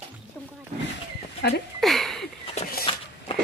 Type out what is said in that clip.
अरे।